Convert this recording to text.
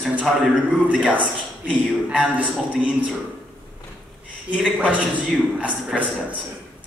To entirely remove the GASK, PU, and the Smotting intro. He even questions you as the president.